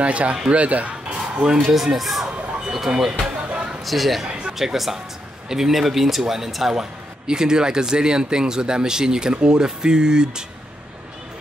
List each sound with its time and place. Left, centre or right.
0.0 s speech: right
1.6 s speech: centre
2.7 s a sound: centre
3.8 s speech: centre